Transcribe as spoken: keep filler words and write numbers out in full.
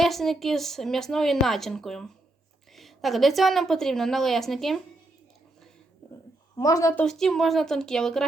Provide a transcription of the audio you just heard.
Налисники з м'ясною начинкою. Так, для цього нам потрібно налисники. Можна товсті, можна тонкі, але краще.